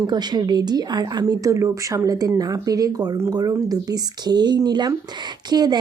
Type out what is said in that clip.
কষা রেডি। আর আমি তো লোভ সামলাতে না পেরে গরম গরম দু পিস খেয়েই নিলাম। খেয়ে।